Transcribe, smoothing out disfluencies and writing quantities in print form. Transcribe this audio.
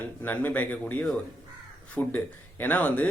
நன்மை பயக்கக்கூடிய ஃபுட்டு. ஏன்னா வந்து